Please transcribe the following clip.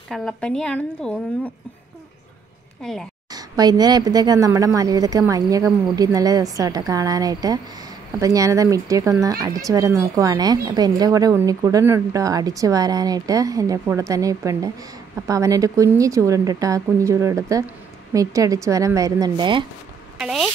കള്ളപ്പനിയാണെന്ന് തോന്നുന്നു അല്ലേ? വൈകുന്നേരം ആയപ്പോഴത്തേക്ക് നമ്മുടെ മലയിലൊക്കെ മഞ്ഞൊക്കെ മൂടി നല്ല രസമാട്ടോ കാണാനായിട്ട്. അപ്പം ഞാനത് മിറ്റയൊക്കെ ഒന്ന് അടിച്ചു വരാൻ നോക്കുവാണേ. അപ്പോൾ എന്റെ കൂടെ ഉണ്ണിക്കൂടനുണ്ടോ അടിച്ചു വാരാനായിട്ട്, എന്റെ കൂടെ തന്നെ ഇപ്പം ഉണ്ട്. അപ്പോൾ അവനൊരു കുഞ്ഞു ചൂലുണ്ട് കേട്ടോ. ആ കുഞ്ഞു ചൂലെടുത്ത് മിറ്റടിച്ച് വരാൻ വരുന്നുണ്ടേ.